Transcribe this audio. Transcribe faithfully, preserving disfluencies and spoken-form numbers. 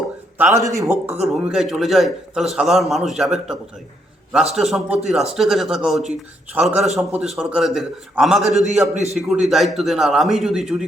তারা যদি ভক্ষকের ভূমিকায় চলে যায়, তাহলে সাধারণ মানুষ যাবেটা কোথায়? রাষ্ট্রের সম্পত্তি রাষ্ট্রের কাছে থাকা উচিত, সরকারের সম্পত্তি সরকারের দেখে। আমাকে যদি আপনি সিকিউরিটি দায়িত্ব দেন আর আমি যদি চুরি।